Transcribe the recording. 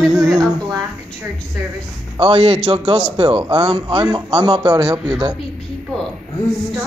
To go to a black church service. Oh yeah, Gospel. I might be able to help you with that. Happy people. Stop.